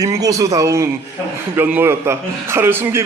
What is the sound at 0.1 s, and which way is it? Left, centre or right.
Speech, right.